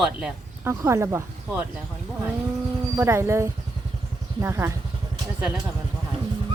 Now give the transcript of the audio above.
อดแล้ว เอาคลอดแล้วบ่ คลอดแล้วคนบ่ให้ เออบ่ได้เลยนะคะ แล้วเสร็จแล้วค่ะมันบ่ให้